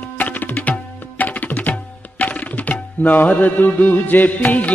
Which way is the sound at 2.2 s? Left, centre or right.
Left.